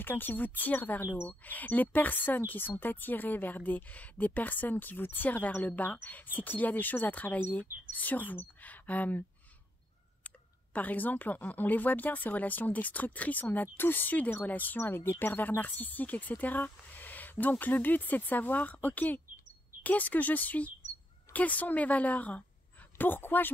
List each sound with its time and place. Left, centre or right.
0.0 s speech: left
1.4 s speech: left
10.2 s speech: left